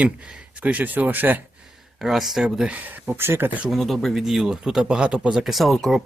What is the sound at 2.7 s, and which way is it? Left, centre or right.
Speech, right.